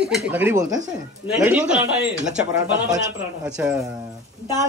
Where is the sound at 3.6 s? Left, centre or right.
Centre.